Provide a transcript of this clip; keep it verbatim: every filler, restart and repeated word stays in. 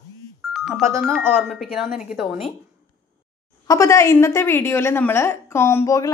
അപ്പോൾ അതൊന്ന് ഓർമ്മിപ്പിക്കണമെന്ന് എനിക്ക് തോന്നി. അപ്പോൾ ഇതാ ഇന്നത്തെ വീഡിയോയിൽ നമ്മൾ കോംബോകൾ.